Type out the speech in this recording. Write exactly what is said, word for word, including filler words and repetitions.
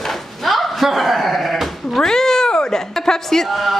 No. Rude! Pepsi.